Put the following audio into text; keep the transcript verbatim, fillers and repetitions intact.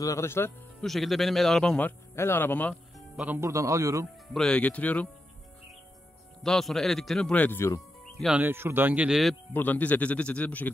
Arkadaşlar bu şekilde benim el arabam var. El arabama bakın buradan alıyorum, buraya getiriyorum. Daha sonra elediklerimi buraya diziyorum. Yani şuradan gelip buradan dize dize dize dize bu şekilde.